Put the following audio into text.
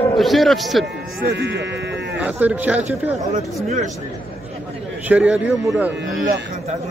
اش دايرة في السن؟ الساديه. اعطينك شي حاجة فيها؟ ولا 320. شاريها اليوم ولا؟ لا، كانت عندنا.